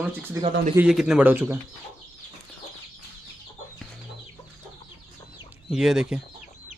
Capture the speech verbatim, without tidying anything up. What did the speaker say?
दोनों चिक्स दिखाता हूँ, देखिए ये कितने बड़े हो चुके हैं, ये देखिए।